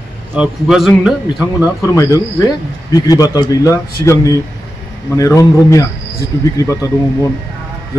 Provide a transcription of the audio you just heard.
खुगाजोंनो बिथांमोना फोरमायदों जे बिक्रि बाटा गैला, सिगांनि माने रम रमिया जिथु बिक्रि बाटा दङमोन।